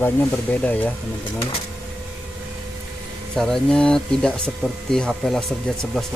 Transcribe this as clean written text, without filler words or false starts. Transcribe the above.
Caranya berbeda ya teman-teman. Caranya tidak seperti HP LaserJet 11